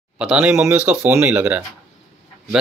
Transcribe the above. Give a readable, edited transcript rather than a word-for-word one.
पता नहीं मम्मी, उसका फ़ोन नहीं लग रहा है।